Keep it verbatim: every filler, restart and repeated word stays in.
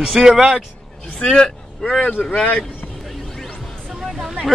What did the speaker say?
You see it, Max? Did you see it? Where is it, Max? Somewhere down there.